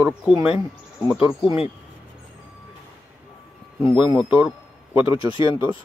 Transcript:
Motor Kume, un buen motor, 4800.